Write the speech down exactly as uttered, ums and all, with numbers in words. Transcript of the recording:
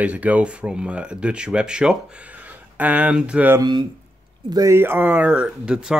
Days ago from a Dutch web shop, and um, they are the